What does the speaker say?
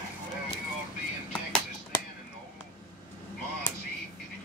Well, you ought to be in Texas then, and old Ma's easy.